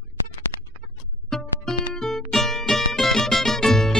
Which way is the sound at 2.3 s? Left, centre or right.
Centre.